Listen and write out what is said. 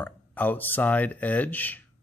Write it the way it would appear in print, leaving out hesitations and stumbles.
Outside edge.